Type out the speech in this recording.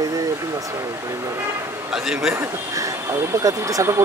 இது எப்படி மாஸ்டர் பண்ணியிருந்தாரு? அஜய்மே அது ரொம்ப கத்திக்கிட்டு சண்டை.